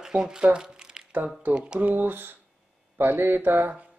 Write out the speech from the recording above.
Puntas, tanto cruz, paleta,